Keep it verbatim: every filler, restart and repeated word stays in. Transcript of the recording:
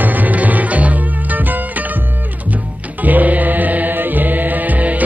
Yeah, yeah.